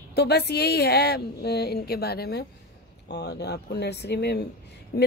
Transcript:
तो बस यही है इनके बारे में। और आपको नर्सरी में।